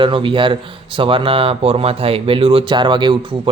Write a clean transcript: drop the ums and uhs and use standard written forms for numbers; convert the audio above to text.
વિહાર સવારના પહોરમાં થાય, વહેલું રોજ 4 વાગે ઉઠવું.